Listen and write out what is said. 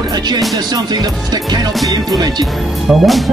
Agenda something that cannot be implemented.